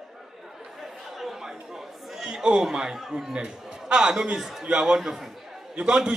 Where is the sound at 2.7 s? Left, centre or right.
Centre.